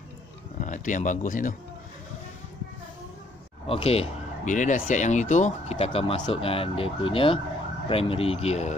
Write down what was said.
Itu yang bagusnya tu. Okey, bila dah siap yang itu, kita akan masukkan dia punya primary gear.